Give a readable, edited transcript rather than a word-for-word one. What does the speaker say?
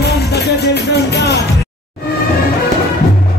तहे दिल से उनका।